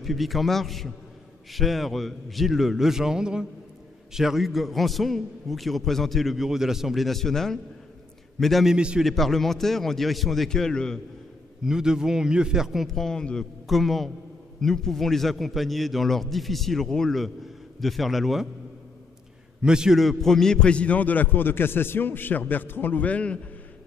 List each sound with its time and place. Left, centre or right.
0.0 s a man's voice: centre
8.7 s a man's voice: centre
9.0 s a man's voice: centre
11.6 s a man's voice: centre
12.8 s a man's voice: centre
13.7 s a man's voice: centre
19.6 s a man's voice: centre
20.0 s a man's voice: centre; by 23.4 s left